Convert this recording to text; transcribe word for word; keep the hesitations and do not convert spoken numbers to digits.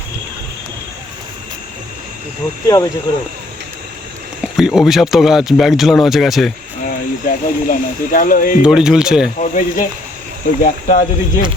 ধরতে হবে যে করে। অভি- অভিশপ্ত গাছ, ব্যাগ ঝুলানো আছে গাছে। হ্যাঁ, এই ব্যাগও ঝুলানো আছে। এটা হলো এই দড়ি ঝুলছে। খবর পেয়েছি যে ওই ব্যাগটা যদি যে।